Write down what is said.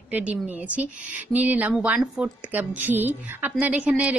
একটা ডিম নিয়েছি, নিয়ে নিলাম 1/4 কাপ ঘি। আপনার এখানে